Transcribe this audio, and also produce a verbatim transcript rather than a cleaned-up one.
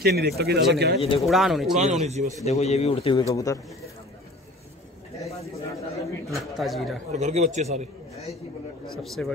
नहीं देखता कि ज़्यादा क्या है, ये देखो उड़ान होनी चाहिए। उड़ान होनी चाहिए बस। देखो ये भी उड़ते हुए कबूतर। नुक्ता जीरा। और घर के बच्चे सारे। सबसे।